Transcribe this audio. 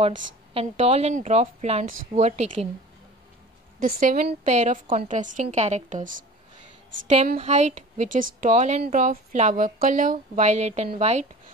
Pods and tall and dwarf plants were taken. The seven pair of contrasting characters. Stem height, which is tall and dwarf, flower color, violet and white.